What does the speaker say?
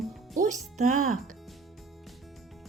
Ось так.